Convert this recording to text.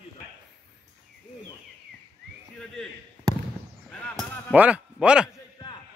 Bora, bora.